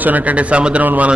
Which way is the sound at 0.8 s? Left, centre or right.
Right.